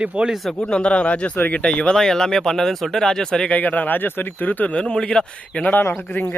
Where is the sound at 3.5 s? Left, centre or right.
Left.